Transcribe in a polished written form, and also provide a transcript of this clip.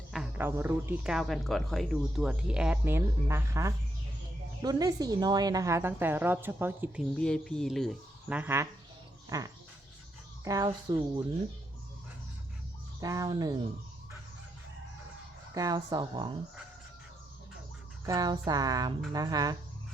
อ่ะเรามารูดที่ 9 กันก่อนค่อยดูตัวที่แอดเน้นนะคะ ลุ้นได้ 4 น้อยนะคะ ตั้งแต่รอบเฉพาะกิจถึง VIP เลยนะคะ อ่ะ 90 91 92 93 นะคะ